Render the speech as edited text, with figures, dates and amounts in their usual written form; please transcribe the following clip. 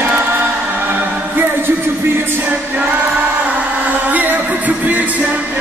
Yeah, you could be a champion. Yeah, we could be a champion.